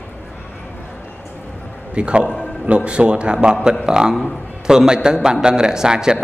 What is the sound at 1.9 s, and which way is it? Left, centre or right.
A man's voice, right.